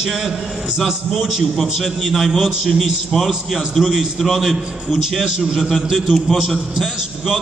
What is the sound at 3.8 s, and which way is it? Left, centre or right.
Mantra, centre.